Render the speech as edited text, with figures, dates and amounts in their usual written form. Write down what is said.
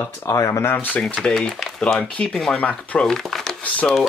But I am announcing today that I'm keeping my Mac Pro, so